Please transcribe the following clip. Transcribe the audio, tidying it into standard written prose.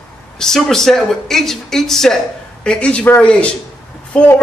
Superset with each set and each variation. 4.